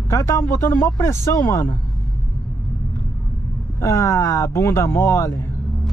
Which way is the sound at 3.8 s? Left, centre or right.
Left.